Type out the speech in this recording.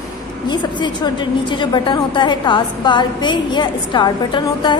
ये सबसे छोटे नीचे जो बटन होता है टास्क बार पे, यह स्टार्ट बटन होता है।